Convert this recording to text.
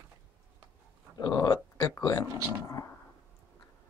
Вот какой он.